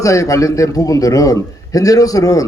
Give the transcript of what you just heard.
관련된 부분들은 현재로서는.